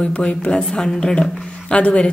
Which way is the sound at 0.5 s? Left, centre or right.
Centre.